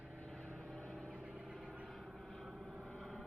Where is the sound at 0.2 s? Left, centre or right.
Centre.